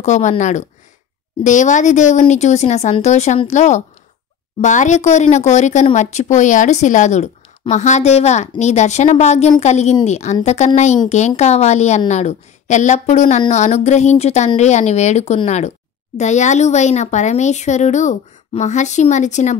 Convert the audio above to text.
కోమన్నాడు. దేవాది దేవుణ్ణి చూసిన సంతోషంలో భార్య కోరిన కోరికను మర్చిపోయాడు శిలాదుడు. మహాదేవ, నీ దర్శన భాగ్యం కలిగింది, అంతకన్నా ఇంకేం కావాలి అన్నాడు. ఎల్లప్పుడూ నన్ను అనుగ్రహించు తండ్రి అని వేడుకున్నాడు. దయాళువైన పరమేశ్వరుడు మహర్షి మరిచిన